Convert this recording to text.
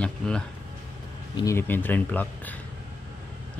Minyak dulu lah. Ini dia punya drain plug.